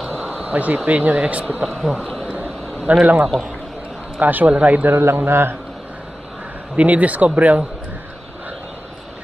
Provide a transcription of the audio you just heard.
Isipin nyo, expert ako. No? Ano lang ako, casual rider lang na dinidiscover ang